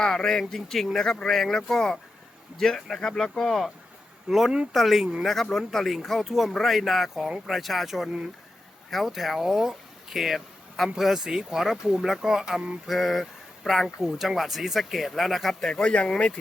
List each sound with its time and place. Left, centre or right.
0.0 s speech: centre
15.7 s speech: centre